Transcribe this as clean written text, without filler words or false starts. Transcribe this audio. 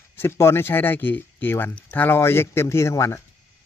10 ปอนด์นี่ใช้ได้กี่วัน ถ้าเราเอาเย็กเต็มที่ทั้งวันอะ